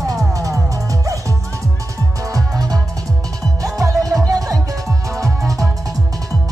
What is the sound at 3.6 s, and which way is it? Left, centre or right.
Music, right.